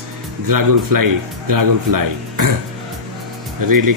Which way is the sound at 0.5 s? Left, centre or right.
Right.